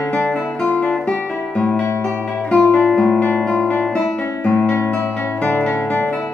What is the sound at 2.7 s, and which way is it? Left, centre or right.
Guitar, centre.